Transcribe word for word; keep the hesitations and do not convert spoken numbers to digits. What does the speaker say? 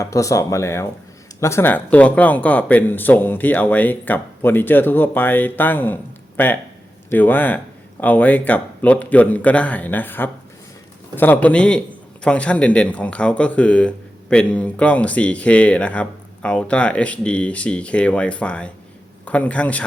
ทดสอบมาแล้ว ลักษณะตัวกล้องก็เป็นทรงที่เอาไว้กับเฟอร์นิเจอร์ทั่วๆไปตั้งแปะ หรือว่าเอาไว้กับรถยนต์ก็ได้นะครับ สำหรับตัวนี้ฟังก์ชันเด่นๆของเขาก็คือเป็นกล้อง สี่เค นะครับ Ultra HD สี่เค Wi-Fi ค่อนข้างชัด